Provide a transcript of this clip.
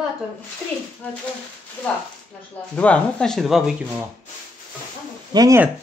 Три, два нашла. Два, ну значит два выкинула. Нет, нет.